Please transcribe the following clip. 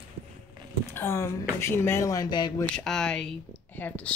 Machine Madeline bag, which I have to